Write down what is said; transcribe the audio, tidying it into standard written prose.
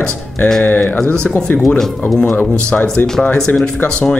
Às vezes você configura alguns sites aí para receber notificações.